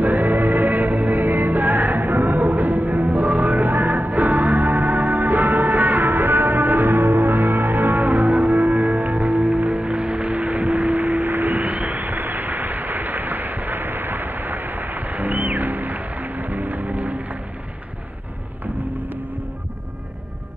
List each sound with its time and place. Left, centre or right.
0.0 s music: right
11.4 s vehicle: right
18.6 s music: right